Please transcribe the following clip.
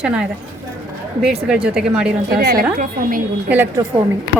ಚೆನ್ನಾಗಿದೆ. ಬೀಡ್ಸ್ಗಳ ಜೊತೆಗೆ ಮಾಡಿರುವಂತಹ ಸರ. ಎಲೆಕ್ಟ್ರೋಫಾರ್ಮಿಂಗ್ ಉಂಟು. ಎಲೆಕ್ಟ್ರೋಫಾರ್ಮಿಂಗ್.